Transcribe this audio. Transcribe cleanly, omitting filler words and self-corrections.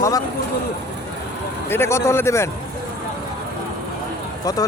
মামা, এটা কত হলে দেবেন? কত?